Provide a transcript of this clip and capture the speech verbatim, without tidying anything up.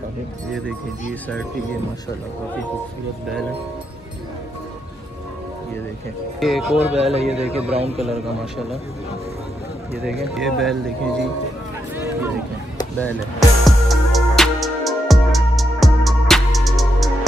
ये देखें जी, इस साइड पे ये माशाल्लाह काफ़ी खूबसूरत बैल है। ये देखें, ये एक और बैल है, ये देखें ब्राउन कलर का माशाल्लाह। ये देखें, ये बैल देखें जी, ये देखें बैल है।